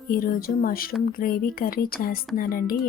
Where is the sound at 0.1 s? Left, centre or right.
Left.